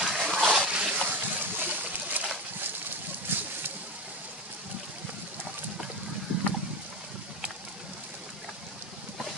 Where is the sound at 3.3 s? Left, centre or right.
Right.